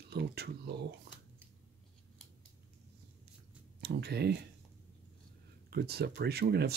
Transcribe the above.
A little too low. Okay, good separation. We're going to have